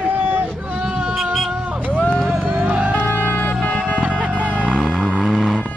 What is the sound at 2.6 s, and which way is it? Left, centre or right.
Music, right.